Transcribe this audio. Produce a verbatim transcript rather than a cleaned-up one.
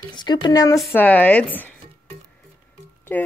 Scooping down the sides.